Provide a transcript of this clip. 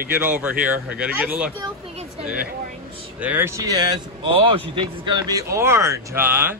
Get over here. I got to get a look. I still think it's going to be orange. There she is. Oh, she thinks it's going to be orange, huh?